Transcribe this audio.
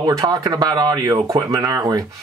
We're talking about audio equipment, aren't we?